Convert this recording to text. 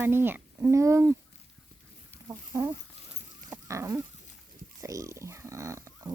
เนี่ยหนึ่ง สอง สาม สี่ห้า